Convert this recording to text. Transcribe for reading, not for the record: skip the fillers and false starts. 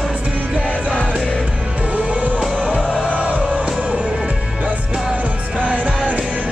Uns die Gläser heben. Oh, das kann uns keiner nehmen.